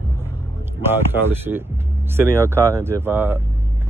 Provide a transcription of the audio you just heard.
My college shit. Sit in your car and just vibe.